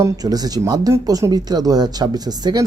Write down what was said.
চলে এসেছি মাধ্যমিক প্রশ্নবিচিত্রা 2026-এর সেকেন্ড।